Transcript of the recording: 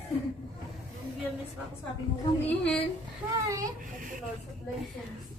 Yung Biyernes pa ako sabi mo. Come in. Hi. Thank you, Lord, sa blessings.